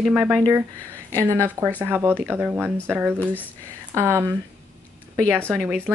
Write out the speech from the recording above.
My binder, and then of course I have all the other ones that are loose. But yeah, so anyways,